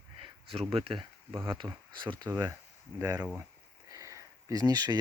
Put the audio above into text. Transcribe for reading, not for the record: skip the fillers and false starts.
Зробити багатосортове дерево. Пізніше.